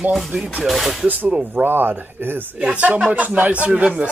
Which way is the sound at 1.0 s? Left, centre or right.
Right.